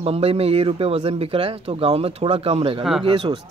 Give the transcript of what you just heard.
बम्बई में ये रुपये वजन बिक रहा है तो गांव में थोड़ा कम रहेगा, लोग ये सोचते।